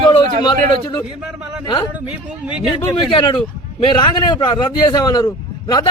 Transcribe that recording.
వచ్చి మళ్ళీ వచ్చిండు, మీ భూమి మీకే అన్నాడు. మేము రాగానే రద్దు చేసామన్నారు. రద్దు.